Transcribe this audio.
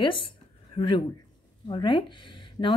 This rule. All right. Now